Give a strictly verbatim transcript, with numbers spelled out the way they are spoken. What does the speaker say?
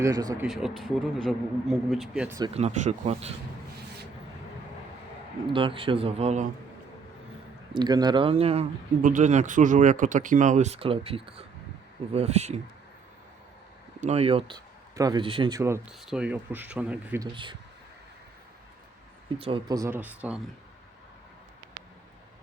Widać, że jest jakiś otwór, że mógł być piecyk na przykład. Dach się zawala. Generalnie budynek służył jako taki mały sklepik we wsi. No i od prawie dziesięciu lat stoi opuszczony, jak widać. I cały pozarastany.